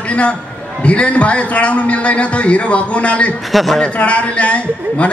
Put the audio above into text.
किन भिलेन भए चढाउनु मिल्दैन त, हिरो भएको हुनाले मैले चढाएर ल्याएँ।